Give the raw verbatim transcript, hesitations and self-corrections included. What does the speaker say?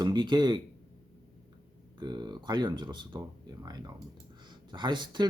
정비계획 그 관련주로서도 예, 많이 나옵니다. 자, 하이스틸.